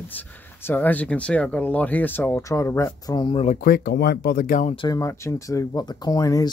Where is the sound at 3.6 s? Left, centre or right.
Left.